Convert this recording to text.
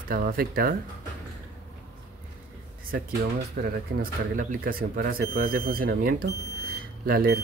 Estaba afectada. Entonces aquí vamos a esperar a que nos cargue la aplicación para hacer pruebas de funcionamiento. La alerta.